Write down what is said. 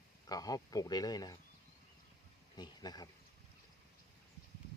ก็เฮาปลูกได้เลยนะครับ นี่นะครับ